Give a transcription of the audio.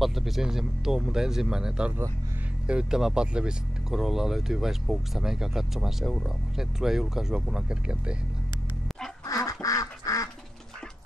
Patlebis tuo on muuten ensimmäinen tarra. Ja nyt tämä Patlebis Corolla löytyy Facebookista, menkää katsomaan seuraava. Se tulee julkaisua, kun on kerkeän tehdä.